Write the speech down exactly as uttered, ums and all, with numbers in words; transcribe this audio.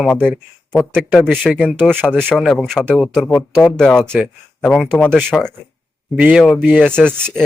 তোমাদের প্রত্যেকটা বিষয় কিন্তু সাজেশন এবং সাথে উত্তরপত্র দেওয়া আছে এবং তোমাদের বিএ ও বিএসএস।